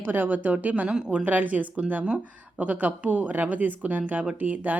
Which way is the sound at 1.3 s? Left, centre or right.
Right.